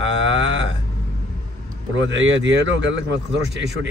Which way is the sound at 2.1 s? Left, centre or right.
Right.